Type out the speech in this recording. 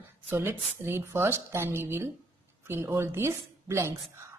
So let's read first, then we will fill all these blanks.